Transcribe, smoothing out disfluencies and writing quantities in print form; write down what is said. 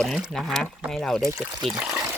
นะคะให้เราได้เก็บกิน